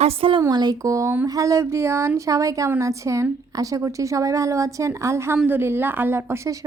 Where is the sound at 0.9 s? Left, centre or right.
Right.